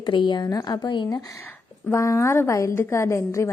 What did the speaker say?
3 ആണ്. അപ്പോൾ ഇന്ന് 6 wild card entry.